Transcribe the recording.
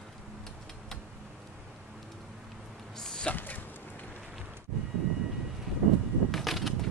Suck.